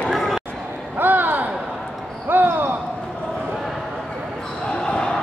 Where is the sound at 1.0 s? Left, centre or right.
Right.